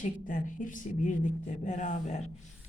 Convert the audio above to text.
Gerçekten hepsi birlikte beraber.